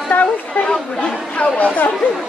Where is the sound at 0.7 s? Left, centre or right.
Left.